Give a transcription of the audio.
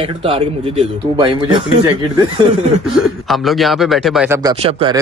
Jacket उतार के मुझे दे दो। तू भाई मुझे अपनी जैकेट दे। हम लोग यहाँ पे बैठे भाई साहब गपशप कर रहे।